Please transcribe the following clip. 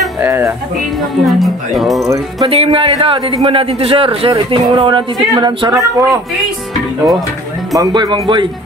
Ayan ah. Hatiin lang natin. Oo. Patikim nga nito, titikman natin to, sir. Sir, ito yung una-unang titikman. Ang sarap po. Oh, Mang Boy, Mang Boy.